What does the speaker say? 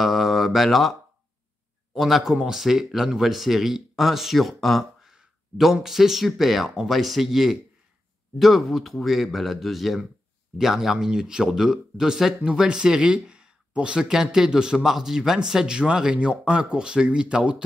Ben là, on a commencé la nouvelle série 1 sur 1. Donc, c'est super. On va essayer de vous trouver la deuxième dernière minute sur deux de cette nouvelle série pour ce quinté de ce mardi 27 juin, réunion 1, course 8 à Auteuil.